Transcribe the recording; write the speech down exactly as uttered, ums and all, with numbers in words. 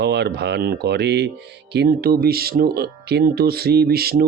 হওয়ার ভান করে, কিন্তু বিষ্ণু কিন্তু শ্রী বিষ্ণু।